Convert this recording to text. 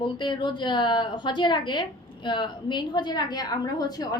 বলতে রোজ হজের আগে, মেইন হজের আগে আমরা হচ্ছে।